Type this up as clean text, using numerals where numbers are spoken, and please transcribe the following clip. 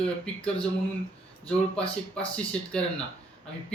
Peak कर्ज म्हणून जवळपास एक 500 शेतकऱ्यांना आम्ही.